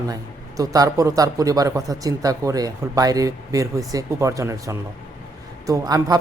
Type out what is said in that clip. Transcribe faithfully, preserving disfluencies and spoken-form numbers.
নাই। তো তারপরও তার পরিবারের কথা চিন্তা করে বাইরে বের হয়েছে উপার্জনের জন্য। তো আমি ভাব।